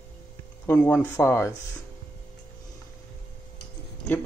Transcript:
0.15. If